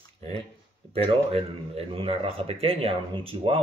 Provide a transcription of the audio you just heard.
Pero en una raza pequeña, en un chihuahua.